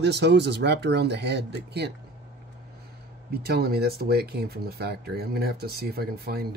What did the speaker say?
This hose is wrapped around the head. They can't be telling me that's the way it came from the factory. I'm going to have to see if I can find